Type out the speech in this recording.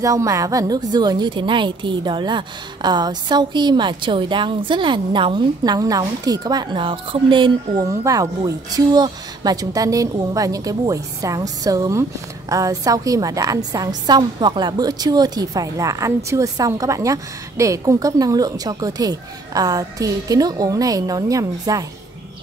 Rau má và nước dừa như thế này thì đó là sau khi mà trời đang rất là nóng, nắng nóng thì các bạn không nên uống vào buổi trưa, mà chúng ta nên uống vào những cái buổi sáng sớm, sau khi mà đã ăn sáng xong, hoặc là bữa trưa thì phải là ăn trưa xong các bạn nhé, để cung cấp năng lượng cho cơ thể. Thì cái nước uống này nó nhằm giải